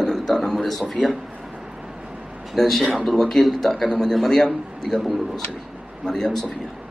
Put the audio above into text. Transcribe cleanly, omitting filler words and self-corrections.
Nak letak nama dia Sofiyah. Dan Syekh Abdul Wakil letakkan namanya Maryam, digabung dua-dua sekali. Maryam Sofiyah.